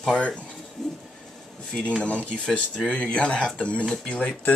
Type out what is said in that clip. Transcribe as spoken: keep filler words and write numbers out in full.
Part, feeding the monkey fist through. You're gonna have to manipulate this.